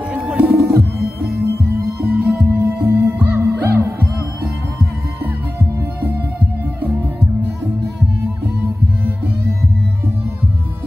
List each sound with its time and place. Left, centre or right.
0.1 s music: right
0.5 s music: right
1.8 s music: right